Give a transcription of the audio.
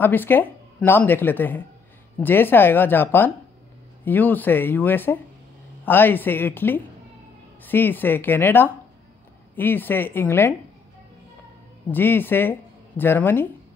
अब इसके नाम देख लेते हैं। जे से आएगा जापान, you से यूएसए, आई से इटली, सी से कनाडा, ई से इंग्लैंड, जी से जर्मनी।